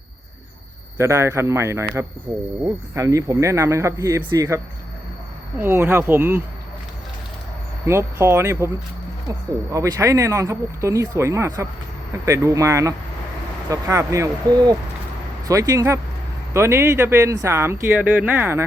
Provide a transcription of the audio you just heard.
จะได้คันใหม่หน่อยครับโอ้โหคันนี้ผมแนะนำนะครับพี่ FC ครับ โอ้ถ้าผม งบพอนี่ผมโอ้โหเอาไปใช้แน่นอนครับโอ้ตัวนี้สวยมากครับ ตั้งแต่ดูมาเนาะ สภาพเนี่ยโอ้โห สวยจริงครับ ตัวนี้จะเป็น 3 เกียร์เดินหน้านะ